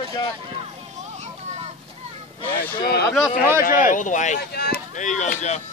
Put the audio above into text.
Nice job. Up nice and high, Joe. All the way. There you go, Joe.